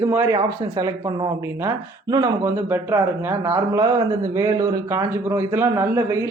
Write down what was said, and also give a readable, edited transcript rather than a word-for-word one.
இது மாதிரி option select பண்ணோம் அப்படின்னா இன்னும் நமக்கு வந்து பெட்டராக இருக்குங்க. நார்மலாக வந்து இந்த வேலூர், காஞ்சிபுரம் இதெல்லாம் நல்ல வெயில்.